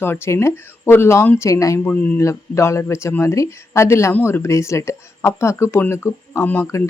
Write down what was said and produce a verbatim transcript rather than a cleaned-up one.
Short chain, ஒரு long chain ஐம்பொன்னில் dollar வச்ச மாதிரி. அது இல்லாமல் ஒரு பிரேஸ்லெட் அப்பாவுக்கு, பொண்ணுக்கு, அம்மாக்குன்ற.